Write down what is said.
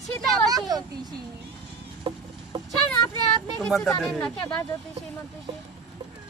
সীতা আবার কি? জ্যোতিষী। ছাড়, আপনি কিছু জানেন না। কে বা জ্যোতিষী মজ্যোতিষী।